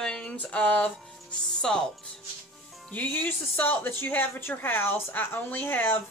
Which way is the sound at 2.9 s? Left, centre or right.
Left.